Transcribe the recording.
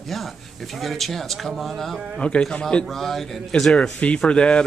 Yeah, if you get a chance, come on out. Okay. Come out and ride. And is there a fee for that?